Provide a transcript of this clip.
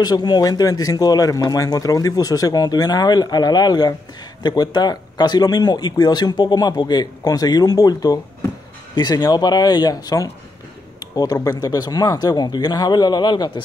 Son como 20, 25 dólares más encontrar un difusor. O sea, cuando tú vienes a ver a la larga, te cuesta casi lo mismo y cuidado si un poco más, porque conseguir un bulto diseñado para ella son otros 20 pesos más. Entonces, cuando tú vienes a ver a la larga, te